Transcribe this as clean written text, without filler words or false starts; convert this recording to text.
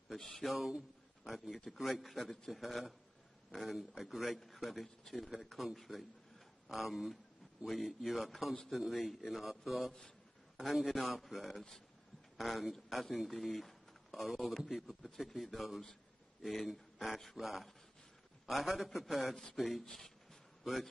has shown. I think it's a great credit to her and a great credit to her country. You are constantly in our thoughts and in our prayers, and as indeed are all the people, particularly those in Ashraf. I had a prepared speech, but